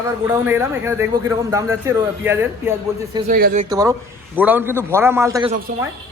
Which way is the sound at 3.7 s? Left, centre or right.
Centre.